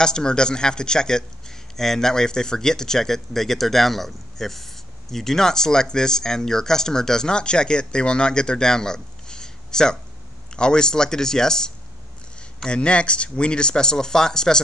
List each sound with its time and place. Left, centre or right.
0.0 s speech: centre